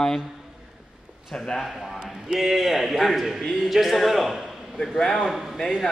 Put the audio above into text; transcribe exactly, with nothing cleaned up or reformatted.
To that line. Yeah, yeah, yeah, you have to. Dude, Be Just a little. The ground may not.